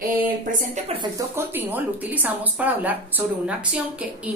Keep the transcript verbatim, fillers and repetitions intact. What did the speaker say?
El presente perfecto continuo lo utilizamos para hablar sobre una acción que